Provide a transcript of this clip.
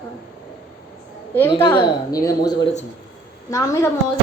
ఏం కావాలి? నీ మీద మోజు పడి వచ్చింది. నా మీద మోజు.